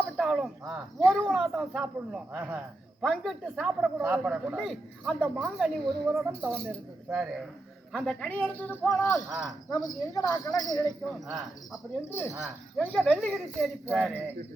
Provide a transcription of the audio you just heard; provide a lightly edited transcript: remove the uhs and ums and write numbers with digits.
சாப்பிட்டாலும் ஒருவனா தான் சாப்பிடணும், பங்கிட்டு சாப்பிடக்கூடாது சொல்லி அந்த மாங்கனி ஒரு வருடம் தவம் இருந்தது. சரி. அந்த கனி எடுத்துட்டு போனால் நமக்கு எங்கடா கணக்கு கிடைக்கும் அப்படி என்று எங்க வெள்ளிகிரி தேடி போனார்.